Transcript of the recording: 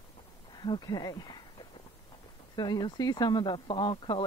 Okay, so you'll see some of the fall color.